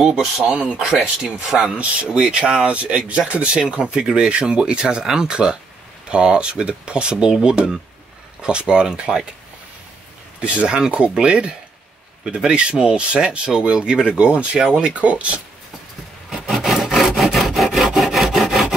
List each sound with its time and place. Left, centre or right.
0.0 s speech: centre
10.4 s speech: right
16.3 s wood: centre